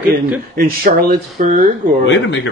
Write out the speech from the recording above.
In Charlottesburg, or way to make it